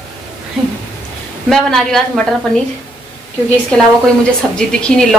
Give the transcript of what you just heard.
मैं बना रही हूँ आज मटर पनीर, क्योंकि इसके अलावा कोई मुझे सब्जी दिखी नहीं।